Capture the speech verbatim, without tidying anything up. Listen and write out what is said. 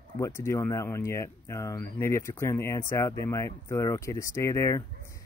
What to do on that one yet. Um, maybe after clearing the ants out, they might feel they're okay to stay there.